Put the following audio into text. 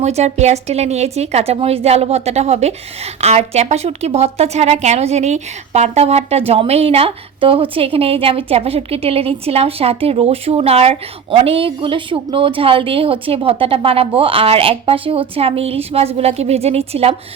মরিচ আর পেঁয়াজ টেলে নিয়েছি, কাঁচামরিচ দিয়ে আলু ভর্তাটা হবে। আর চ্যাপা শুটকি ভর্তা ছাড়া কেন জানি পান্তা ভাতটা জমেই না। তো হচ্ছে এখানে এই যে আমি চ্যাপা শুটকি টেলে নিচ্ছিলাম, সাথে রসুন আর অনেকগুলো শুকনো ঝাল দিয়ে হচ্ছে ভর্তাটা বানাবো। আর এক পাশে হচ্ছে আমি ইলিশ মাছগুলোকে ভেজে নিচ্ছিলাম।